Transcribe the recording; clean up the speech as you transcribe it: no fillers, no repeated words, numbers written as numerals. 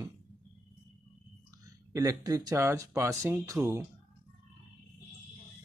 Electric charge passing through.